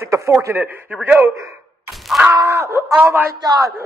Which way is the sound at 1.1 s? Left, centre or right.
Right.